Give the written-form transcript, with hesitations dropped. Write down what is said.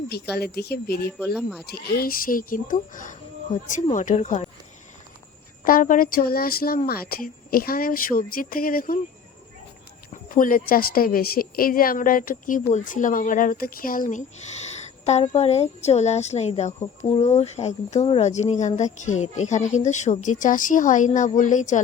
বিকালের দিকে বেরিয়ে পড়লাম মাঠে। এই সেই কিন্তু হচ্ছে মটর ঘর। তারপরে চলে আসলাম মাঠে। এখানে সবজির থেকে দেখুন ফুলের চাষটাই বেশি। এই যে আমরা একটু কি বলছিলাম আমার আর তো খেয়াল নেই। তারপরে চলে আসলাম, এই দেখো পুরো একদম রজনীগন্ধা ক্ষেত। এখানে কিন্তু সবজি চাষই হয় না বললেই চলে।